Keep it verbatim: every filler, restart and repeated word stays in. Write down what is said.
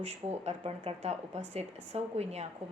પુષ્પો અર્પણ કરતા ઉપસ્થિત સૌ કોઈની આંખોમાં.